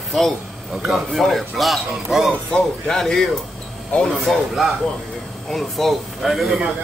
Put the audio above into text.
4. Okay. We on that block, on bro. 4, down the hill. On the 4. Block. On the 4.